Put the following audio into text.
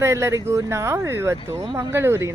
ಎಲ್ಲರಿಗೂ. ನಾವು ಇವತ್ತು ಮಂಗಳೂರಿನ.